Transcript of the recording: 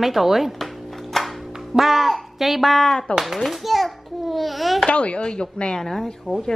Mấy tuổi? Ba, Chay 3 tuổi. Trời ơi, dục nè nữa, khổ chưa.